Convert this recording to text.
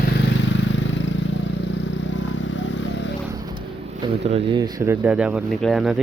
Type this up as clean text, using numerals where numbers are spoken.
તો મિત્રો, હજી સુરજ દાદા પણ નીકળ્યા નથી.